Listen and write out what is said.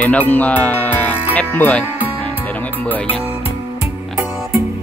Denon F10, Denon F10 nhé.